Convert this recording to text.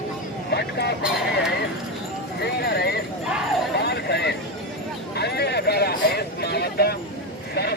Matka kulfi ice, finger ice, balls ice, అన్ని రకాల ice మా వద్ద.